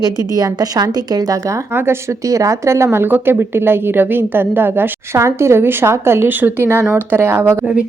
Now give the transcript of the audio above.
ಗೆದ್ದಿದೀಯಾ ಅಂತ ಶಾಂತಿ ಕೇಳಿದಾಗ, ಆಗ ಶ್ರುತಿ ರಾತ್ರೆಲ್ಲ ಮಲ್ಗೋಕೆ ಬಿಟ್ಟಿಲ್ಲ ಈ ರವಿ ಅಂತ ಅಂದಾಗ ಶಾಂತಿ ರವಿ ಶಾಕಲ್ಲಿ ಶ್ರುತಿನ ನೋಡ್ತಾರೆ. ಆವಾಗ ರವಿ.